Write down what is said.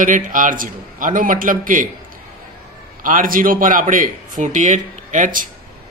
R0. આનો મતલબ કે R0 પર આપણે 48 એચ.